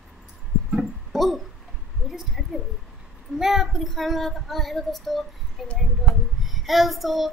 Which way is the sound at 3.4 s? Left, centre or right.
Centre.